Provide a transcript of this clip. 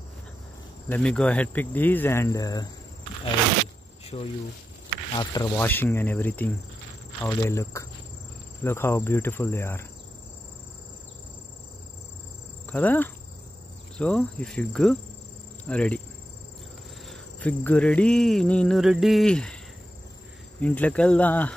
Let me go ahead pick these and I will show you after washing and everything how they look. Look how beautiful they are కదా. So ఈ fig ready, fig ready, నేను ready. ఇంట్లోకి వెళ్దా.